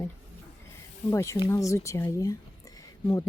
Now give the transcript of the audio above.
Бачу, на взуття є. Модне.